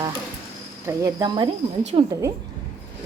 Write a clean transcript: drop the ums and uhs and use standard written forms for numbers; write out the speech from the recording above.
Try చేద్దాం మరి, మంచిగా ఉంటుంది.